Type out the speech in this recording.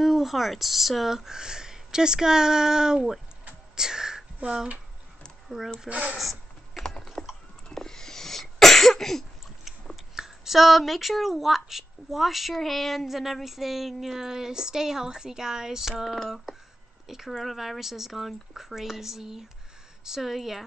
Hearts. So just gotta wait. Well, Roblox. So make sure to wash your hands and everything. Stay healthy, guys. So the coronavirus has gone crazy. So yeah.